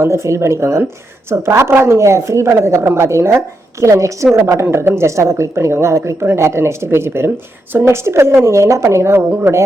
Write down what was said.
வந்து ஃபில் பண்ணிக்கோங்க. ஸோ ப்ராப்பராக நீங்கள் ஃபில் பண்ணதுக்கப்புறம் பார்த்தீங்கன்னா கீழே நெக்ஸ்ட்டுங்கிற பட்டன் இருக்கும். ஜஸ்ட் அதை கிளிக் பண்ணிக்கோங்க. அதை கிளிக் பண்ணி டேரெக்டாக நெக்ஸ்ட் பேஜ் போயிடும். ஸோ நெக்ஸ்ட் பேஜில் நீங்கள் என்ன பண்ணீங்கன்னா உங்களுடைய